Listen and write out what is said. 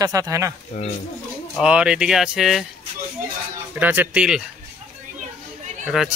সাথ है না। আর এদিকে আছে, এটা হচ্ছে তিল, এটা হচ্ছে।